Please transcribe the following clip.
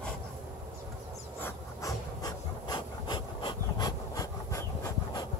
(no speech)